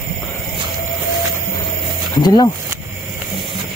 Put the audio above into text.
Andyan lang.